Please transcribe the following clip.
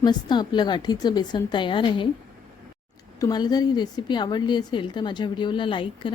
मस्त आपलं गाठीचं बेसन तयार आहे. तुम्हाला जर ही रेसिपी आवडली असेल तर माझ्या व्हिडिओला लाईक करा.